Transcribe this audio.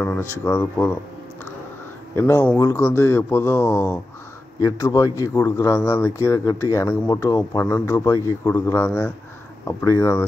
நினச்சிக்கோ, அது போதும். ஏன்னா உங்களுக்கு வந்து எப்போதும் 8 ரூபாய்க்கு கொடுக்குறாங்க அந்த கீரை கட்டு, எனக்கு மட்டும் 12 ரூபாய்க்கு கொடுக்குறாங்க அப்படிங்கிற அந்த.